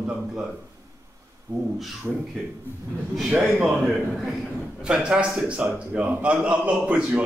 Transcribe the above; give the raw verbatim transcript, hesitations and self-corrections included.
Dungloe. Ooh, shrinking. Shame on you. Fantastic site to go. I'll, I'll not quiz you on.